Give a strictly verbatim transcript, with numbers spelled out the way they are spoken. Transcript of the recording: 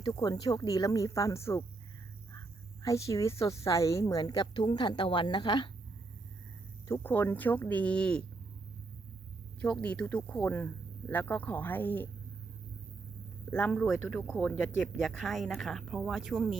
ทุกคนโชคดีและมีความสุข ให้ชีวิตสดใสเหมือนกับทุ่งทานตะวันนะคะ ทุกคนโชคดี โชคดีทุกๆคน แล้วก็ขอให้ร่ำรวยทุกๆคน อย่าเจ็บอย่าไข้นะคะ เพราะว่าช่วงนี้